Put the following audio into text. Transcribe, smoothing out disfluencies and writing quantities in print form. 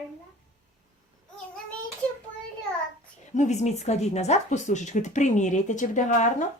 Ні, не вмію порядки. Ну, візьміть, складіть назад пустушечку, приміряйте, чи буде гарно.